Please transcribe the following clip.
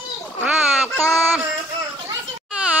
हाँ तो।